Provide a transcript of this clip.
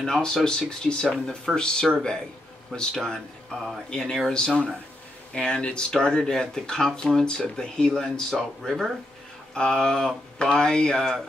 And also 67, the first survey was done in Arizona. And it started at the confluence of the Gila and Salt River by